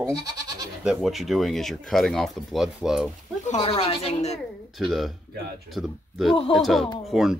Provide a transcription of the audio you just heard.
That what you're doing is you're cutting off the blood flow. Cauterizing the to the it's a horn.